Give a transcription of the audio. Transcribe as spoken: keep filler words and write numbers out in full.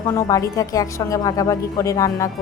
যখন ও বাড়ি থাকে একসঙ্গে ভাগাভাগি করে রান্না।